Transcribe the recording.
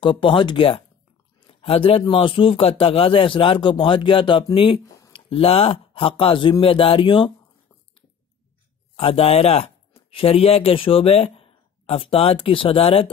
को पहुंच गया। हज़रत मौसूफ़ का तकाज़ा इसरार को पहुंच गया तो अपनी लाहक़ा ज़िम्मेदारियों अदायरा शरिया के शोबे अफ्ताद की सदारत।